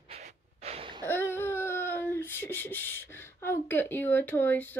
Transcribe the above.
Shh, shh, shh. I'll get you a toy.